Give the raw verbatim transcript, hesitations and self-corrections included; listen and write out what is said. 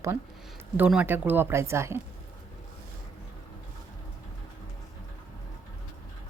आपण दोन वाट्या गूळ वापरायचा आहे.